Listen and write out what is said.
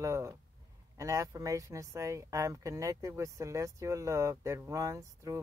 Love. An affirmation to say, I am connected with celestial love that runs through